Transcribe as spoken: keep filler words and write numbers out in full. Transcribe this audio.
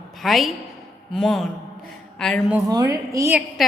ভাই মন আর মোহর এই একটা।